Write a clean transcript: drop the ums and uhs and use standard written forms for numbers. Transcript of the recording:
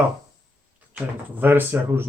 Czyli w wersjach różnych.